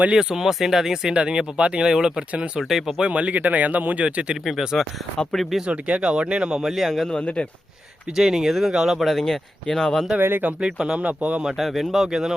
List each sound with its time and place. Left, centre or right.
0.1 s speech: centre
1.1 s speech: right
3.0 s speech: right
4.4 s speech: centre
5.6 s speech: right
6.7 s speech: centre
7.1 s speech: left
8.1 s speech: centre
10.2 s speech: right
10.6 s speech: centre
10.9 s speech: right
11.5 s speech: centre
12.0 s speech: centre